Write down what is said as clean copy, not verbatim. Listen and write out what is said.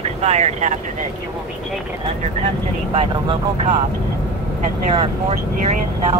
Expires after that you will be taken under custody by the local cops, as there are 4 serious